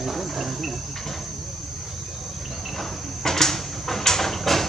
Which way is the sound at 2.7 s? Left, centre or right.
Centre.